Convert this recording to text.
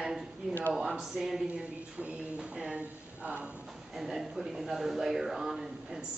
you know, I'm sanding in between and then putting another layer on and